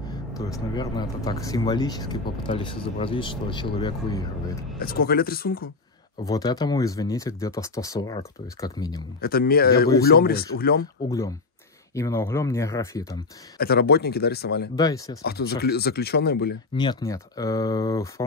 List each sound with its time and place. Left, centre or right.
0.4 s speech: centre
5.0 s speech: left
6.2 s speech: centre
9.2 s speech: left
11.1 s speech: centre
13.6 s speech: left
14.8 s speech: centre
15.2 s speech: left
16.7 s speech: centre